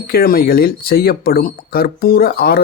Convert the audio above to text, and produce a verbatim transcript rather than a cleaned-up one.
கிழமைகளில் செய்யப்படும் கற்பூர ஆர.